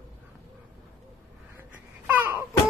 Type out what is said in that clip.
(no speech)